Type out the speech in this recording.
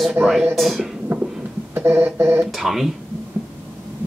Right. Tommy?